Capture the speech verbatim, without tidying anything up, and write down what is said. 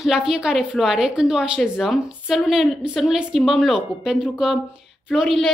La fiecare floare, când o așezăm, să nu le, să nu le schimbăm locul, pentru că florile